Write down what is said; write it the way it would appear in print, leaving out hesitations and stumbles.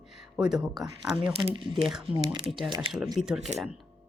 ওই দেখোকা, আমি এখন দেখমু এটার আসলে ভিতর কেলান।